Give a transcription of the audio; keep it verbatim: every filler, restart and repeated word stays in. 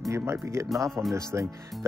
You might be getting off on this thing.